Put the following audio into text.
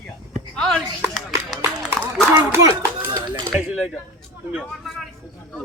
Good ball, good ball.